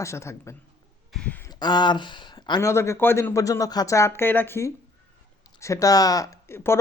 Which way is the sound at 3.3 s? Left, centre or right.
Left.